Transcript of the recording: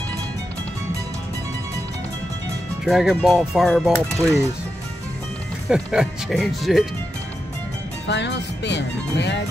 Dragon Ball Fireball, please. I changed it. Final spin. May I